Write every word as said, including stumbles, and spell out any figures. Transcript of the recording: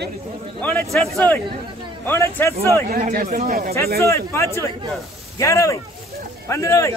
पौने छह सौ, पौने छह सौ, छह सौ, पाँच, ग्यारह, पंद्रह।